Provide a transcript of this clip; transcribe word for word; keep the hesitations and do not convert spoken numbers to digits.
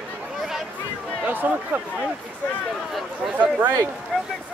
No, someone cut break. Someone cut break.